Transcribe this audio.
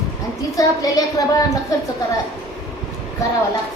आणि तिचं आपल्या लेकरा बाळांना खर्च करावा लागतो.